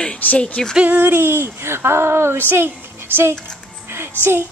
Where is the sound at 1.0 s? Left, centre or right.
Right.